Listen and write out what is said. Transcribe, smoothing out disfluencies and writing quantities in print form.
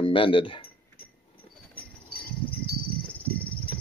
Mended.